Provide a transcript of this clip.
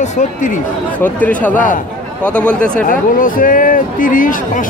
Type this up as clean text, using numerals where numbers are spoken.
36। 36,000। কত বলতেছে এটা? বলেছে 30।